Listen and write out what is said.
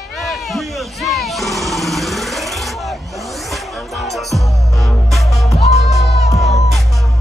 Real.